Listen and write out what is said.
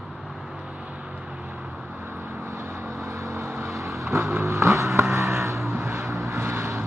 (no speech)